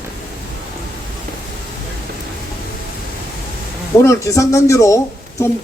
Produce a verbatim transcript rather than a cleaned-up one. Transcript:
오늘 기상관계로 좀.